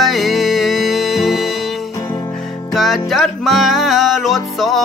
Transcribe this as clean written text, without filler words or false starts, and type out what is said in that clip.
กะจัดมารถส